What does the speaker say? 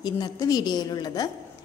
ഇന്നത്തെ വീഡിയോയിലുള്ളത്.